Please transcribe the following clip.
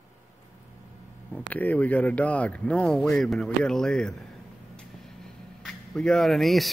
Okay, we got a dog. No, wait a minute, we got a lathe. We got an Acer.